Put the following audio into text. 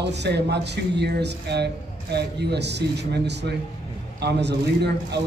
I would say in my 2 years at USC tremendously. As a leader, I